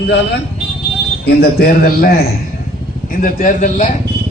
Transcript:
இந்த தேர்தல்ல.